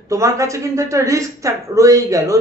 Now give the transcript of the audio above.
তোমার কাছে কিন্তু একটা রিস্ক রয়েই গেল।